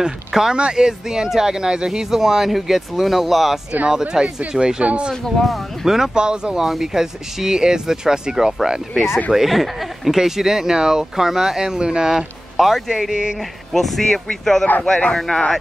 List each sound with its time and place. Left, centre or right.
0.3 s speech: centre
4.0 s speech: right
5.4 s speech: centre
5.9 s speech: centre
6.2 s speech: right
6.6 s speech: centre
12.1 s speech: centre
13.1 s speech: centre
13.7 s speech: centre